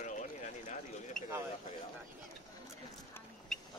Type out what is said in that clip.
No, ni nada, ni nada. Digo, mira este que se ha quedado.